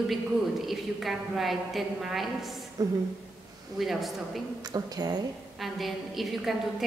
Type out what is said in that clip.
Would be good if you can ride 10 miles without stopping. Okay. And then if you can do